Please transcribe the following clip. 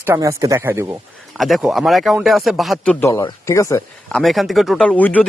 আমি আজকে দেখাই দেবো। আর দেখো, আমার অ্যাকাউন্টে আছে $72, ঠিক আছে? আমি এখান থেকে টোটাল উইথড্র।